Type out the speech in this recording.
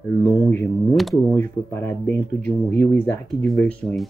Longe, muito longe, foi parar dentro de um rio Isaac Diversões.